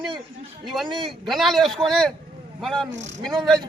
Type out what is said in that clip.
ఇవన్నీ గణాలు వేసుకొని మన మినిమం వేజ్.